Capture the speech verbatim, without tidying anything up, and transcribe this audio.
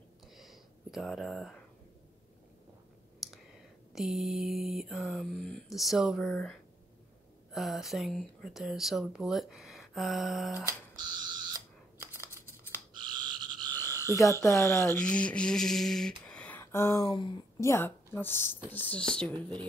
We got, uh, the, um, the silver, uh, thing right there, the silver bullet. Uh, we got that, uh, um, yeah, that's, this is a stupid video.